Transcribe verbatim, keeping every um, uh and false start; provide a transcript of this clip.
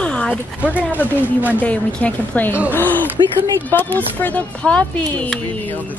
We're gonna have a baby one day and we can't complain. We could make bubbles for the puppy.